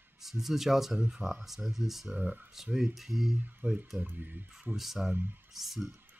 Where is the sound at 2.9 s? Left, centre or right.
Centre.